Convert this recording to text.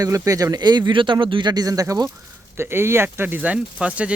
এগুলো পেয়ে যাবেন। এই ভিডিওতে আমরা দুইটা ডিজাইন দেখাবো। তো এই একটা ডিজাইন ফার্স্টে।